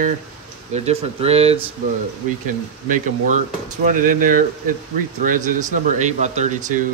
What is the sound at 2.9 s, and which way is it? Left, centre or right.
Speech, right.